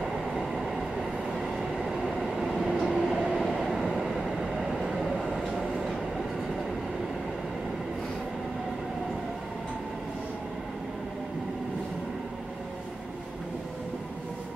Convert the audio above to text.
(no speech)